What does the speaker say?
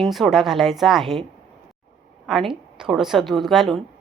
सोडा घालायचा आहे आणि थोडंसं दूध घालून.